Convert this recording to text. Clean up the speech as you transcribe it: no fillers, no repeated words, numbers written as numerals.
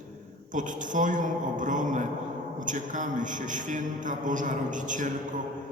Pod Twoją obronę uciekamy się, święta Boża Rodzicielko.